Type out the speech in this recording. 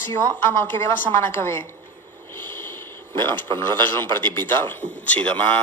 Amb el que ve la setmana que ve. Bé, doncs per nosaltres és un partit vital. Si demà